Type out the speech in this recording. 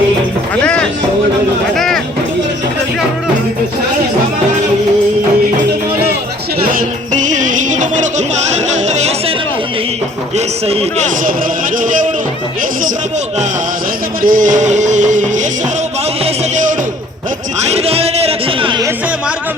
యేసయ్య నమ్ముకోండమ్మా. మీ కుటుంబంలో నెమ్మది, శాంతి, సమాధానం, మీ కుటుంబంలో రక్షణ, మీ కుటుంబంలో గొప్ప ఆనందం ఉంటుంది యేసయ్య నమ్ముకుంటే. యేసు ప్రభు మంచి దేవుడు. యేసు ప్రభు స్వస్థపరిచే దేవుడు. యేసు ప్రభు బాగు చేసే దేవుడు. ఆయన ద్వారానే రక్షణ. యేసే మార్గం.